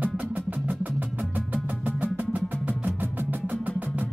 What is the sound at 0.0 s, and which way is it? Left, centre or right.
Music, right.